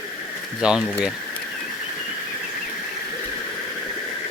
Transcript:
जाऊन बघूया.